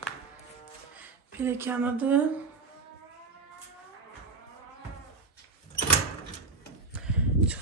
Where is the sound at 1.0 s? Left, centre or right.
Centre.